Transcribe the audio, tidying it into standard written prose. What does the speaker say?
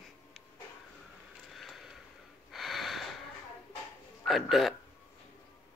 Ada.